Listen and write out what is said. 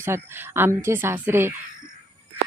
आमचे सासरे.